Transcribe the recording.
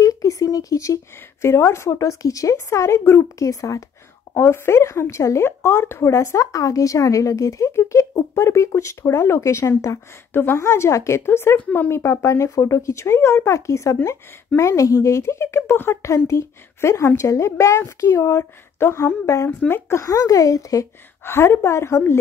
किसी ने खींची, फिर और फोटोज़ खींचे सारे ग्रुप के साथ। और फिर हम चले और थोड़ा सा आगे जाने लगे थे क्योंकि ऊपर भी कुछ थोड़ा लोकेशन था, तो वहाँ जाके तो सिर्फ मम्मी पापा ने फ़ोटो खिंचवाई और बाकी सब ने, मैं नहीं गई थी क्योंकि बहुत ठंड थी। फिर हम चले बैंफ की ओर। तो हम बैंफ में कहाँ गए थे, हर बार हम।